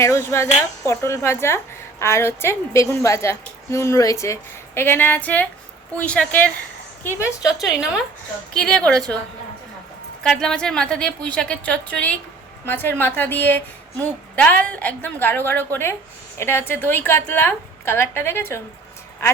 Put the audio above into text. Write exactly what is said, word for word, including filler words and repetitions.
ঢেঁড়স ভাজা, পটল ভাজা আর হচ্ছে বেগুন ভাজা, নুন রয়েছে। এখানে আছে পুঁই শাকের কি বেশ চচ্চড়ি না মা? কী দিয়ে করেছো? কাতলা মাছের মাথা দিয়ে পুঁই শাকের চচ্চড়ি, মাছের মাথা দিয়ে মুগ ডাল একদম গাঢ় গাঢ় করে। এটা হচ্ছে দই কাতলা, কালারটা দেখেছো? আর।